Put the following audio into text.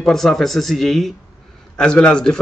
Papers of SSC JE as well as